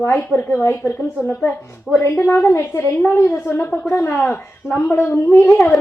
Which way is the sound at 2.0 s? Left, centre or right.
Left.